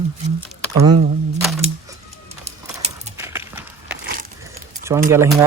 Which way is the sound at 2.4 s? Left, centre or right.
Right.